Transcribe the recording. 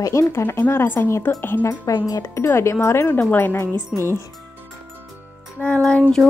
Karena emang rasanya itu enak banget. Aduh, adik Mauren udah mulai nangis nih. Nah, lanjut.